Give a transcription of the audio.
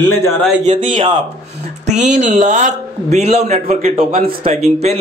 मिलने जा रहा है यदि आप 3 लाख बीलव नेटवर्क के टोकन स्टैकिंग पे।